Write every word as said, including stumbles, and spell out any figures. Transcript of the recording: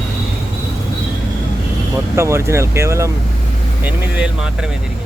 మొత్తం ఒరిజినల్. కేవలం ఎనిమిది వేలు మాత్రమే తిరిగింది.